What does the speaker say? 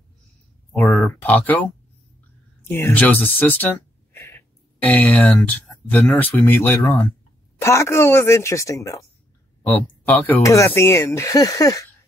Or Paco. Yeah. Joe's assistant. And the nurse we meet later on. Paco was interesting, though. Well, Paco was... Because at the end.